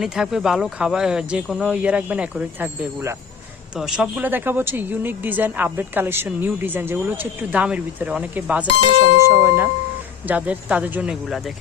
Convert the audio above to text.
থাকবে ভালো খাবার, যে কোনো ইয়ে রাখবেন অ্যাকুরেট থাকবে এগুলা। তো সবগুলো দেখাবো হচ্ছে unique design, update collection, new design, যেগুলো হচ্ছে একটু দামের ভিতরে, অনেকে বাজেট নিয়ে সমস্যা হয় না যাদের, তাদের জন্য এগুলা দেখেন।